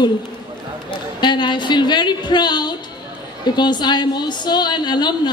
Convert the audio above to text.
And I feel very proud because I am also an alumni.